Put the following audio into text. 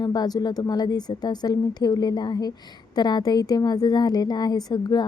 बाजूला तुम्हाला दिसत असेल मी ठेवलेलं आहे. तर आता इथे माझं झालेलं आहे सगळं.